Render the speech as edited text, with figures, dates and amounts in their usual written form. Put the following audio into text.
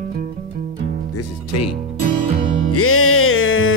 This is tape. Yeah.